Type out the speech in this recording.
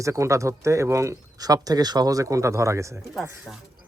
কোনটা ধরতে এবং সব থেকে সহজে কোনটা ধরা গেছে? বাচ্চা।